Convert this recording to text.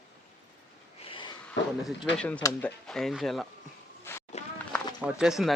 కొన్ని సిచ్యువేషన్స్ అంతే, ఏం చేయాల. వచ్చేసింది.